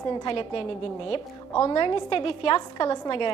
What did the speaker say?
Taleplerini dinleyip onların istediği fiyat skalasına göre.